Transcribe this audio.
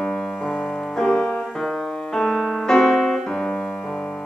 (no speech)